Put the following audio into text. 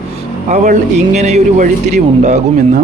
അവൾ ഇങ്ങനെയൊരു വഴിത്തിരിവുണ്ടാകുമെന്ന്.